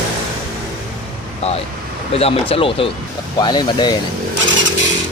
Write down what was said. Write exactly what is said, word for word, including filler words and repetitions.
Rồi, bây giờ mình sẽ lổ thử, bật quái lên và đề này.